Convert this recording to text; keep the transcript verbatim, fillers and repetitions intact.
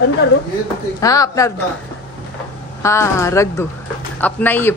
हाँ अपना, हाँ हाँ रख दो, अपना ही।